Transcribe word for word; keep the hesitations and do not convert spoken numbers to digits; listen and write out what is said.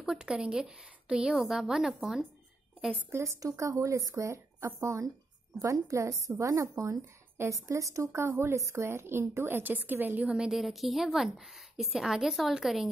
Put करेंगे तो ये होगा one upon s plus two का whole square upon one plus one upon s plus two का whole square into H S की वैल्यू हमें दे रखी है वन। इसे आगे सॉल्व करेंगे।